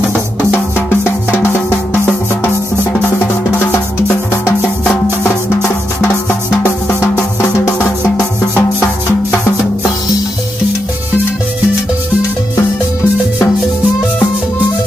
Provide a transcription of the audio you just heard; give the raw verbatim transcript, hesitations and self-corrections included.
(no speech)